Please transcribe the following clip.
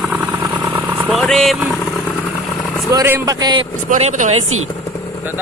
Sport rim. Sport rim pakai sport rim apa tu? LC. Tak.